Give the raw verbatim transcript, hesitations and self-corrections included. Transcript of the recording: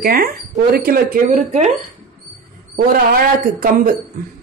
ஒரு கிலோ கெவுருக்கு ஒரு ஆழாக்கு கம்பு.